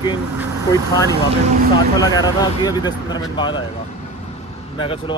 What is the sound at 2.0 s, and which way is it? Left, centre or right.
Speech, centre.